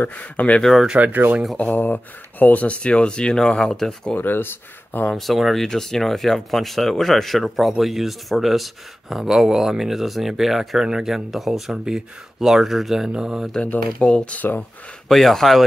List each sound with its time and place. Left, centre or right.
0.1 s speech: left
0.6 s speech: centre
0.9 s speech: right
1.6 s speech: left; by 3.8 s centre
4.1 s speech: left
5.1 s speech: centre
14.0 s speech: left
15.0 s speech: centre